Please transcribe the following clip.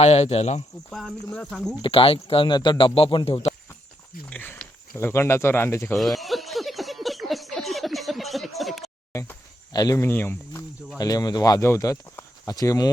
काय आहे त्याला? उपाय आम्ही तुम्हाला सांगू. ते काय काय नाही तर डब्बा पण ठेवतात लोखंडाचा रांड्याचे खळ ॲल्युमिनियम ॲल्युमिनियम वाजवतात असे.